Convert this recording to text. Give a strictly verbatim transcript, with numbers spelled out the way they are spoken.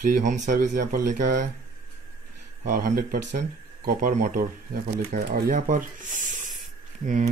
Free home service यहाँ पर लिखा है और hundred percent copper motor यहाँ पर लिखा है। और यहाँ पर।